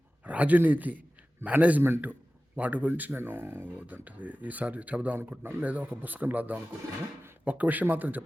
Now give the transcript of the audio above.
రాజనీతి, మేనేజ్మెంటు వాటి గురించి నేను ఈసారి చెబుదాం అనుకుంటున్నాను, లేదా ఒక పుస్తకం రాద్దాం అనుకుంటున్నాను. ఒక్క విషయం మాత్రం చెప్తాను.